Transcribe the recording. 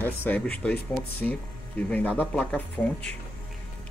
Recebe os 3.5 que vem lá da placa fonte.